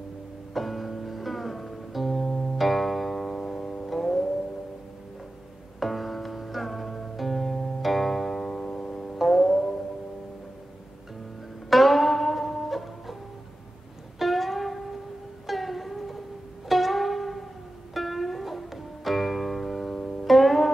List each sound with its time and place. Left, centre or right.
0.6 s music: centre
5.8 s music: centre
11.7 s music: centre
14.1 s music: centre